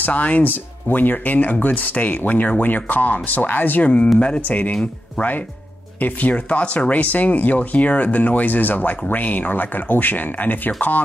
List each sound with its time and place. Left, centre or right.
0.0 s speech: left
5.9 s speech: left